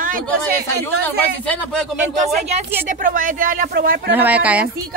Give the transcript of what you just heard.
Ah, entonces, desayuno, almuerzo y cena, puede comer huevo. Entonces ya sí es de probar, es de darle a probar, pero no se vaya a caer. Así,